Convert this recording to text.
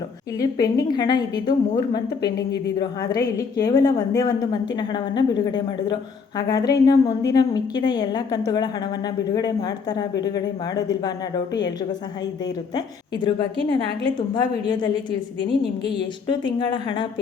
ಇಲ್ಲಿ ಪೆಂಡಿಂಗ್ ಹಣ ಇದ್ದಿದ್ದು 3 ಮಂತ್ ಪೆಂಡಿಂಗ್ ಇದ್ದಿದ್ರು. ಆದರೆ ಇಲ್ಲಿ ಕೇವಲ ಒಂದೇ ಒಂದು ಮಂತಿನ ಹಣವನ್ನು ಬಿಡುಗಡೆ ಮಾಡಿದ್ರು. ಹಾಗಾದರೆ ಇನ್ನು ಮುಂದಿನ ಮಿಕ್ಕಿದ ಎಲ್ಲ ಕಂತುಗಳ ಹಣವನ್ನು ಬಿಡುಗಡೆ ಮಾಡ್ತಾರಾ, ಬಿಡುಗಡೆ ಮಾಡೋದಿಲ್ವಾ ಅನ್ನೋ ಡೌಟು ಎಲ್ರಿಗೂ ಸಹ ಇದ್ದೇ ಇರುತ್ತೆ. ಇದ್ರ ಬಗ್ಗೆ ನಾನು ಆಗಲೇ ತುಂಬ ವಿಡಿಯೋದಲ್ಲಿ ತಿಳಿಸಿದ್ದೀನಿ. ನಿಮಗೆ ಎಷ್ಟು ತಿಂಗಳ ಹಣ.